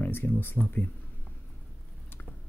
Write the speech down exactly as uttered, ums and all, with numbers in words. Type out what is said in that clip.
Right, it's getting a little sloppy.